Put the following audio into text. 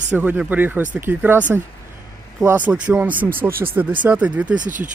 Сьогодні приїхав ось такий красень. Клас Lexion 760 2004.